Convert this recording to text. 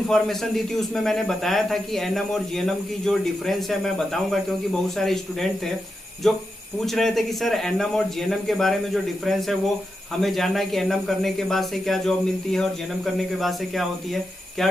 Information दी थी उसमें मैंने बताया था कि एएनएम और जीएनएम की जो डिफरेंस है मैं बताऊंगा, क्योंकि बहुत सारे स्टूडेंट थे जो पूछ रहे थे कि सर एएनएम और जीएनएम के बारे में जो डिफरेंस है वो हमें जानना है कि एएनएम करने के बाद से क्या जॉब मिलती है और जीएनएम करने के बाद से क्या होती है, क्या।